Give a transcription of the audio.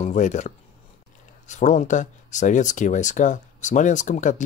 Вебер. С фронта советские войска в Смоленском котле.